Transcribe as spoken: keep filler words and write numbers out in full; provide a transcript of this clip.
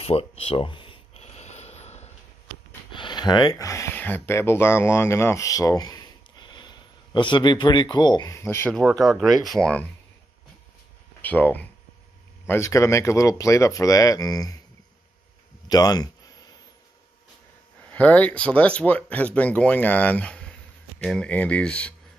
Foot. So, all right, I babbled on long enough, so this would be pretty cool. This should work out great for him. So I just gotta make a little plate up for that and done. All right, so that's what has been going on in Andy's.